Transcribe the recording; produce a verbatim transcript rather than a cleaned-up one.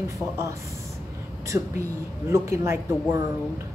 For us to be looking like the world.